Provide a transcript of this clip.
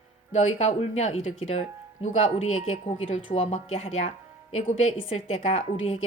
너희가 울며 이르기를 누가 우리에게 고기를 주어 먹게 하랴. 애굽에 있을 때가 우리에게